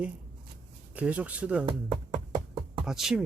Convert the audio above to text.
계속 쓰던 받침이.